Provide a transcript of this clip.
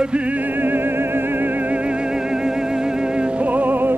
Dico.